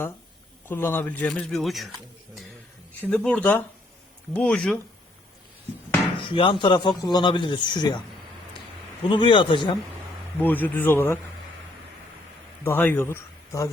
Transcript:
Kullanabileceğimiz bir uç. Şimdi burada bu ucu şu yan tarafa kullanabiliriz, şuraya. Bunu buraya atacağım. Bu ucu düz olarak daha iyi olur. Daha